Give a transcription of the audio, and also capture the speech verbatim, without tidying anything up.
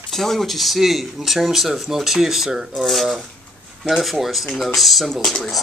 Tell me what you see in terms of motifs or, or uh, metaphors in those symbols, please.